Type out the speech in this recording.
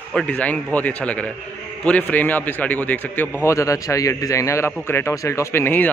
और डिज़ाइन बहुत ही अच्छा लग रहा है। पूरे फ्रेम में आप इस गाड़ी को देख सकते हो, बहुत ज़्यादा अच्छा ये डिज़ाइन है। अगर आपको क्रेटा और सेल्टॉस पे नहीं